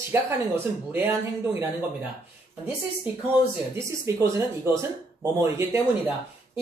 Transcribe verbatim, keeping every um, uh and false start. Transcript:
지각하는 것은 무례한 행동이라는 겁니다. This is because, this is because는 이것은 뭐뭐이기 때문이다.